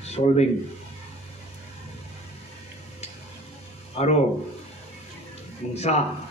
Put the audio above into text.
Solving. Aro mingsa.